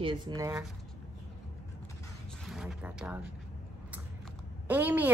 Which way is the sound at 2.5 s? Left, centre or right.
Centre.